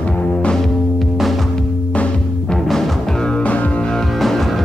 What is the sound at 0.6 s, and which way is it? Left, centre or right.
Music, centre.